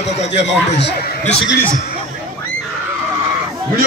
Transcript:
Kwa ajili ya maombezi. Nisikilize.